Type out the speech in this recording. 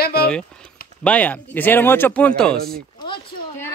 Creo yo. Vaya, hicieron 8 puntos. 8.